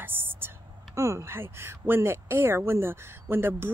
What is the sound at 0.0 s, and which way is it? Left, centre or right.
A woman's voice, right.